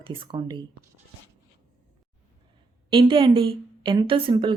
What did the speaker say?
తీసుకోండి. ఇంతే అండి, ఎంతో సింపుల్.